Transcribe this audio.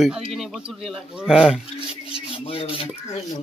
அதுக்கு என்னைய போக சொல்றீங்களா? ஆ.